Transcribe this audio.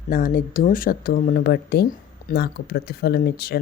నా నిర్దోషత్వమును బట్టి నాకు ప్రతిఫలమిచ్చెను.